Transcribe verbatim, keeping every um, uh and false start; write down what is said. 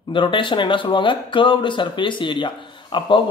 இந்த ரொட்டேஷன் என்ன சொல்லுவாங்க? Curved surface area. அப்போ.